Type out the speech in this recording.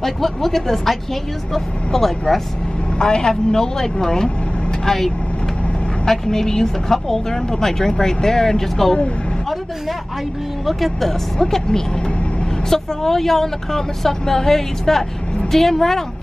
Like, look at this. I can't use the leg rest. I have no leg room. I can maybe use the cup holder and put my drink right there and just go. Other than that, I mean, look at this. Look at me. So for all y'all in the comments talking about, hey, he's fat, damn right I'm